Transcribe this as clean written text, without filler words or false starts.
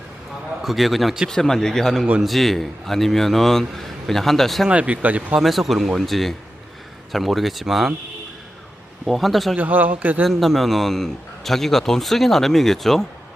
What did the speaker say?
그게 그냥 집세만 얘기하는 건지 아니면은 그냥 한 달 생활비까지 포함해서 그런 건지 잘 모르겠지만, 뭐 한 달 살기 하게 된다면은 자기가 돈 쓰기 나름이겠죠.